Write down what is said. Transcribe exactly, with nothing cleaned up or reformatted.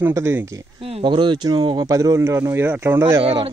ఉంటుంది దీనికి. ఒక రోజు వచ్చిన ఒక పది రోజులు రాను, అట్లా ఉండదు వ్యవహారం.